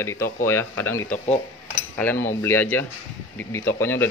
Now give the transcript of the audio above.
Di toko ya, kadang di toko kalian mau beli aja di tokonya udah.